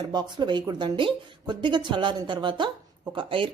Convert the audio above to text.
బాక్స్లో వేయకూడదండి. కొద్దిగా చల్లారిన తర్వాత ఒక ఎయిర్